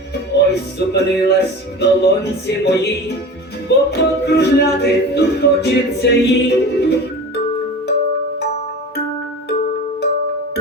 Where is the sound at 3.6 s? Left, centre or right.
Left.